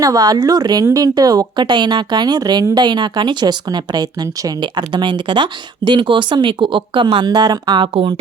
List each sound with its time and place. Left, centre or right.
0.0 s a woman's voice: right
1.5 s a woman's voice: right
2.7 s speech: right